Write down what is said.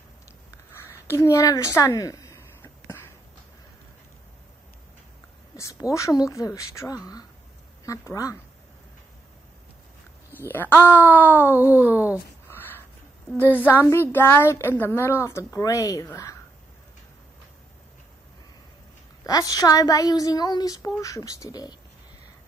Give me another sun. The spore shroom look very strong, huh? Not wrong. Yeah. Oh! The zombie died in the middle of the grave. Let's try by using only spore shrooms today.